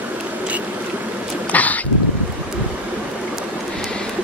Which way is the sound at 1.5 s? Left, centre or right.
Left.